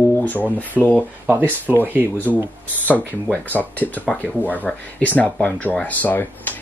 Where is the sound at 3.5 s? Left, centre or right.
Centre.